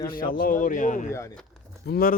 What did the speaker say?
İnşallah olur yani. Bunları.